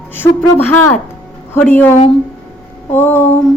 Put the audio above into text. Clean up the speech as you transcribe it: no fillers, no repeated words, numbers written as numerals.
Suprabhat, Hari Om. Om.